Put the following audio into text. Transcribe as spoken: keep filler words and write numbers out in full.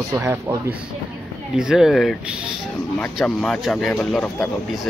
Also have all these desserts, macam-macam. They have a lot of type of dessert.